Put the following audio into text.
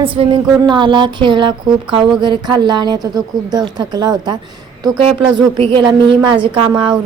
Swimming करून आला, खेळला खूप, खाऊ वगैरे खाल्ला आणि आता तो खूप थकला होता. तो काही आपला झोपी गेला. मीही माझे कामं आवरून.